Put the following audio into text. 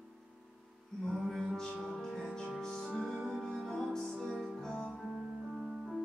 모른 척 해줄 수는 없을까?